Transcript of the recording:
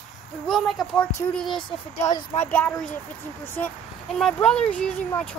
We will make a part 2 to this if it does. My battery's at 15%, and my brother's using my